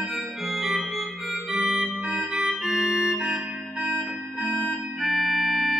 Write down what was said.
(no speech)